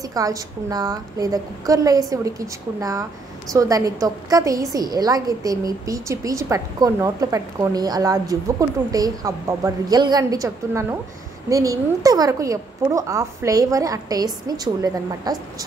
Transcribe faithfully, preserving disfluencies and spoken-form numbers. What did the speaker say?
కాల్చుకున్నా లేదా కుక్కర్లో వేసి ఉడికించుకున్నా, సో దాన్ని తొక్క తీసి ఎలాగైతే మీ పీచి పీచి పట్టుకొని నోట్లో పెట్టుకొని అలా జువ్వుకుంటుంటే అబ్బబ్బా, రియల్గా అండి చెప్తున్నాను, నేను ఇంతవరకు ఎప్పుడూ ఆ ఫ్లేవర్ ఆ టేస్ట్ని చూడలేదన్నమాట.